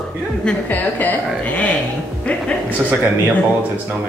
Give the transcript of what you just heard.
Yeah. Okay. Right. Dang. This looks like a Neapolitan snowman.